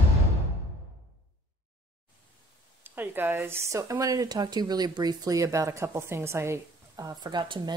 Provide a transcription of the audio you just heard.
Hi, you guys. So I wanted to talk to you really briefly about a couple things I forgot to mention.